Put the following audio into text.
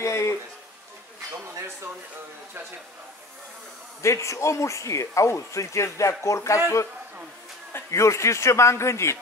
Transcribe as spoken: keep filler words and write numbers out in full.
Domnul Nelson, ceea ce... Deci omul știe. Auzi, sunteți de acord ca să... Eu știți ce m-am gândit?